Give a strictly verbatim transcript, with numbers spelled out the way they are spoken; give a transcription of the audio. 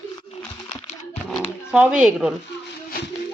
সবই এগরোল।